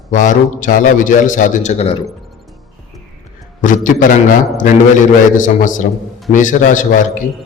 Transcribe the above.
వారు చాలా విజయాలు సాధించగలరు. వృత్తిపరంగా 2025 సంవత్సరం మేషరాశి వారికి.